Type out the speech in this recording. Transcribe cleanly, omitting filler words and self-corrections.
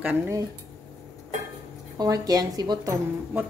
กันเลย เพราะว่าแกงสิบ่ต้ม บ่